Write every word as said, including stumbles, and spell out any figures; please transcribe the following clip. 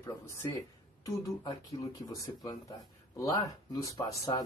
Para você tudo aquilo que você plantar. Lá nos passados.